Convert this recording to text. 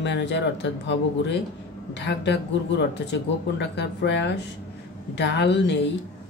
Manager অর্থাৎ ভবঘুরে। ঢাক ঢাক গুড়গুড় অর্থ হচ্ছে গোপন রাখার প্রয়াস। ডাল নেই।